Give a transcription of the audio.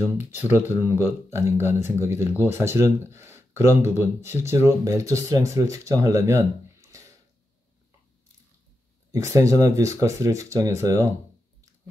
좀 줄어드는 것 아닌가 하는 생각이 들고, 사실은 그런 부분, 실제로 melt strength를 측정하려면 extensional viscosity를 측정해서요.